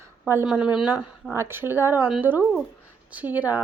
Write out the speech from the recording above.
వాళ్ళు మనం ఏమన్నా యాక్చువల్గా అందరూ చీర.